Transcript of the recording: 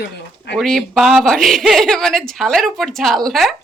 ওরে বাবা রে, মানে ঝালের উপর ঝাল। হ্যাঁ।